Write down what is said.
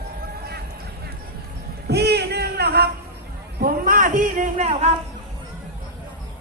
ที่หนึ่งแล้วครับ ผมมาที่หนึ่งแล้วครับ